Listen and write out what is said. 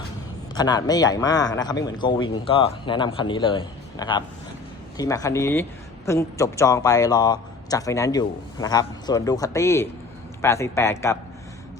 ขนาดไม่ใหญ่มากนะครับ ไม่เหมือน Goldwing ก็แนะนำคันนี้เลยนะครับ ทีแม็กคันนี้เพิ่งจบจองไปรอจัดไฟแนนซ์อยู่นะครับ ส่วน Ducati 88 กับ